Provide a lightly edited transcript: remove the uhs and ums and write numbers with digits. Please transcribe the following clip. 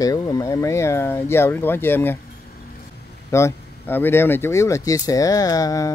Kiểu mà em mới giao đến cô bác chị em nha. Rồi video này chủ yếu là chia sẻ.